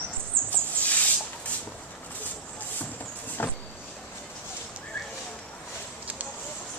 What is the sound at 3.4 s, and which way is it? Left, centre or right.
Vehicle, left.